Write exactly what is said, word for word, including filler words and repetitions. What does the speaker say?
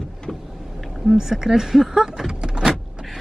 مسكرة الباب.